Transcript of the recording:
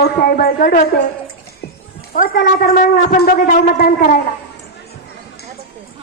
लोकशाही बळकट होते. हो, चला तर मग आपण दोघे जाऊ मतदान करायला.